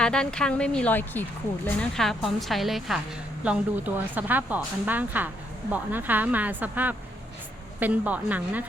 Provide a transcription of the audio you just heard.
ด้านข้างไม่มีรอยขีดขูดเลยนะคะ พร้อมใช้เลยค่ะ ลองดูตัวสภาพเบาะกันบ้างค่ะ เบาะนะคะมาสภาพ เป็นเบาะหนังนะคะ